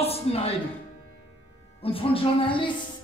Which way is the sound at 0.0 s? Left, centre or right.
Left.